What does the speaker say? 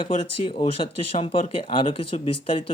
করেছি ঔষধটি সম্পর্কে আরও কিছু বিস্তারিত।